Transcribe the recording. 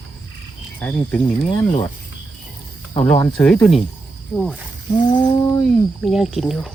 สายตึงๆนี่แม่นโหลด เอาลอนเสยตัวนี้ โอ้ย โอ้ย มียังกินอยู่